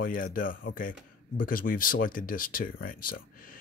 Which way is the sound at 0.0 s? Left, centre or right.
Left.